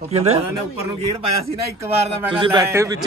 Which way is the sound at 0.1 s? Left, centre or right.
Right.